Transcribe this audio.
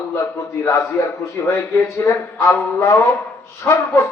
আল্লাহর প্রতি রাজি আর খুশি হয়ে গিয়েছিলেন। আল্লাহ সর্ব।